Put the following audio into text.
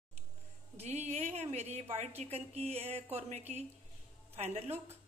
जी ये है मेरी वाइट चिकन की कौरमे की फाइनल लुक।